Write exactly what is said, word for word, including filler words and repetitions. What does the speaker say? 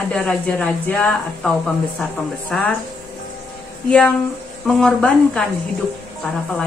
Ada raja-raja atau pembesar-pembesar yang mengorbankan hidup para pelayan.